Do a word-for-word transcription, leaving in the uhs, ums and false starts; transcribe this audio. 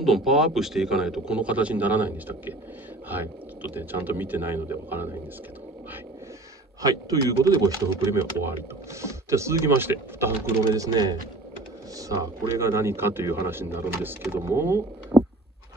どんパワーアップしていかないとこの形にならないんでしたっけ。はい。ちょっとね、ちゃんと見てないのでわからないんですけど。はい。はい。ということで、これ一袋目は終わりと。じゃあ続きまして、二袋目ですね。さあ、これが何かという話になるんですけども。